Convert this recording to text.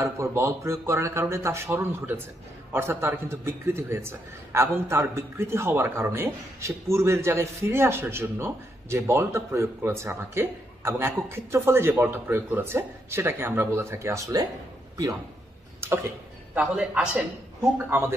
উপর বল প্রয়োগ করার কারণে তার সরণ ঘটেছে, অর্থাৎ তার কিন্তু বিকৃতি হয়েছে, এবং তার বিকৃতি হওয়ার কারণে সে পূর্বের জায়গায় ফিরে আসার জন্য যে বলটা প্রয়োগ করেছে আমাকে এবং একক ক্ষেত্রফলে যে বলটা প্রয়োগ করেছে সেটাকে আমরা বলে থাকি আসলে পীড়ন। ওকে, তাহলে আসেন হুক আমাদের।